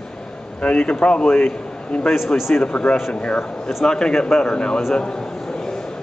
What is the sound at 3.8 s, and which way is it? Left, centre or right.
Speech, centre.